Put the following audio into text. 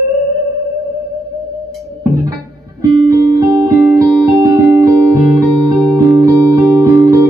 (no speech)